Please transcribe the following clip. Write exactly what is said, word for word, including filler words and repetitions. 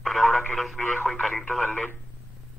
Pero ahora que eres viejo y calientas la leche.